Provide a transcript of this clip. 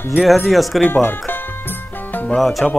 ये है जी अस्करी पार्क, बड़ा अच्छा।